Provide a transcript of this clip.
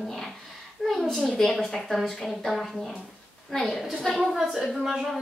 Nie. No i mi się nigdy jakoś tak to mieszkanie w domach nie. No nie wiem. Chociaż tak mówiąc, wymarzony.